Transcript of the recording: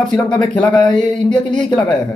श्रीलंका में खेला गया है, ये इंडिया के लिए ही खेला गया है।